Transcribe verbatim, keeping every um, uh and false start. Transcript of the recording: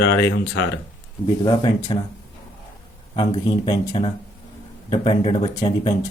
انوسار ودھوا پنشن، انگ ہین پنشن، ڈیپینڈنٹ بچیاں دی پنشن۔